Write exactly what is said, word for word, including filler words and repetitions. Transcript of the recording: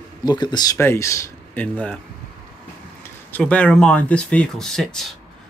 Look at the space in there. So bear in mind, this vehicle sits